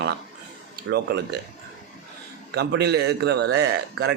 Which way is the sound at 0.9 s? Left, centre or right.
Right.